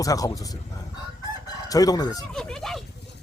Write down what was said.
생각하고 있었어요. 예. 저희 동네 그랬습니다.